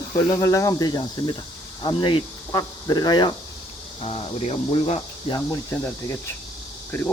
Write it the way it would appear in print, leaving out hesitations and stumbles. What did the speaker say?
헐렁헐렁하면 되지 않습니다. 압력이 꽉 들어가야 우리가 물과 양분이 전달되겠죠. 그리고.